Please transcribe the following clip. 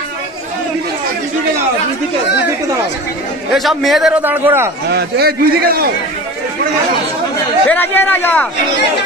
এসব মেয়েদেরও দাঁড় করা। এ রাজা, রাজা।